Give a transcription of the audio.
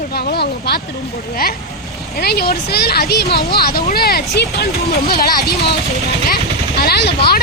சொல்கிறாங்களோ அங்கே பார்த்து ரூம் போடுங்க. ஏன்னா இங்கே ஒரு சில இதில் அதிகமாகவும் அதை விட சீப்பான ரூம் ரொம்ப விலை அதிகமாகவும் சொல்கிறாங்க. அதனால் இந்த வாடகை.